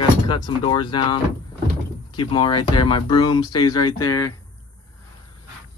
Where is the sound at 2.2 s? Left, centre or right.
Centre.